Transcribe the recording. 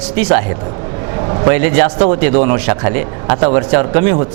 35 आहेत. पहिले जास्त होते 2 वर्षाखाली, आता वर्षावर कमी होत.